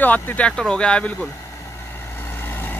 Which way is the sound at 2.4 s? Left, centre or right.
Left.